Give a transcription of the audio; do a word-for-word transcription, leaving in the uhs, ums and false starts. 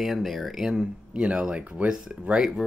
There in, you know, like with right.